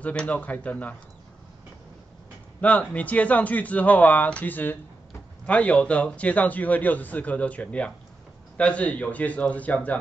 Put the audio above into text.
这边都开灯啦。那你接上去之后啊，其实它有的接上去会64颗都全亮，但是有些时候是像这样。